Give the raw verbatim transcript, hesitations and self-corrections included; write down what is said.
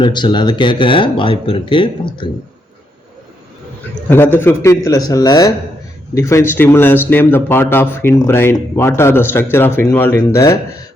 Blood cell. அதை கேட்க வாய்ப்பு இருக்குது, பார்த்துங்க. அடுத்து ஃபிஃப்டீன்த் லெசனில் define stimulus, name the part of hind brain, what are the structure of involve in the.